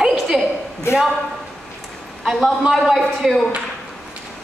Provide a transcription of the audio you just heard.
Liked it. You know, I love my wife too.